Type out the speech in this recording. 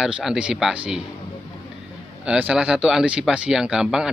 Harus antisipasi. Salah satu antisipasi yang gampang.